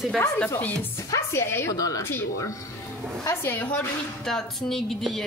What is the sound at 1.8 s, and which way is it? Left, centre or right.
Speech, left.